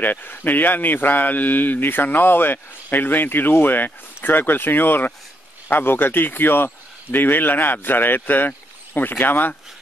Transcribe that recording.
Negli anni fra il 19 e il 22, cioè quel signor Avvocaticchio di Vella Nazareth, come si chiama?